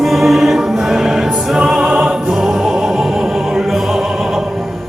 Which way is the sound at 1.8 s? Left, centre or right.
Right.